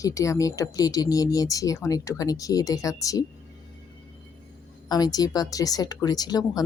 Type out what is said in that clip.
কেটে আমি একটা প্লেটে নিয়ে নিয়েছি। এখন একটুখানি খেয়ে দেখাচ্ছি। আমি যে পাত্রে সেট করেছিলাম ওখান।